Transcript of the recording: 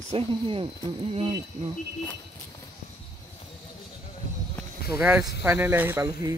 So guys, finally আহি পালোহি।